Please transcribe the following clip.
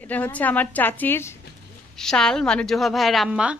এটা হচ্ছে আমার চাচির শাল, মানে জোহা ভাইয়ের আম্মা।